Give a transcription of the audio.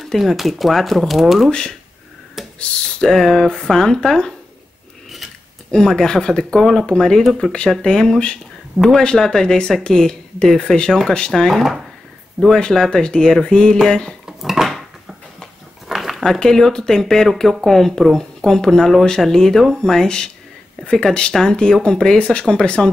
Tenho aqui 4 rolos, Fanta, uma garrafa de cola para o marido, porque já temos duas latas desse aqui de feijão castanho, duas latas de ervilha. Aquele outro tempero que eu compro na loja Lidl, mas fica distante, e eu comprei essas compras são.